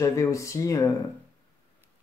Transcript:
J'avais aussi.